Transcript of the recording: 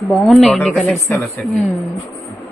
బాగున్నాయండి colours. Colours.